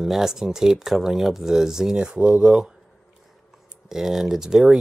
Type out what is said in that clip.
Masking tape covering up the Xenith logo. And it's very